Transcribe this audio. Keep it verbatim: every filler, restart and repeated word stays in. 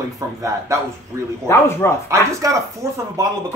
From that. That was really horrible. That was rough. I just got a fourth of a bottle of